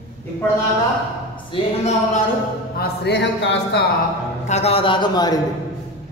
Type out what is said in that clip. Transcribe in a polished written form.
ఇప్పటిదాకా స్నేహంగా ఉన్నారు, ఆ స్నేహం కాస్త తగాదాగా మారింది.